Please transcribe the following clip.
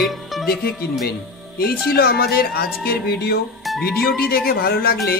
দেখে কিনবেন। এই ছিল আমাদের আজকের ভিডিও। ভিডিওটি দেখে ভালো লাগলে।